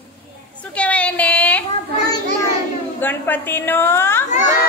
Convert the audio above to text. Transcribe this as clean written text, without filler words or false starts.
શું કહેવાય એને? ગણપતિનો.